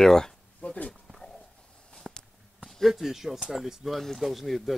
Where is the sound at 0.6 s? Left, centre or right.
Left.